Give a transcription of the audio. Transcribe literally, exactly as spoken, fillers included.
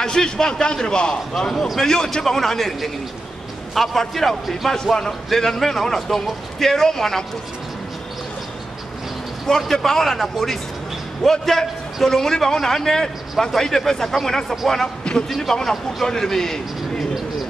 Juge va entendre ba, mais yo otie bango na A N R ndenge nini? À partir ya image wana, le lendemain nango na ntongo, Pierrot Mwana Mputi, porte parole na police, o te tolongoli bango na A N R, bato ya U D P S Kamwina Nsapu wana, totindi bango na cour d'ordre.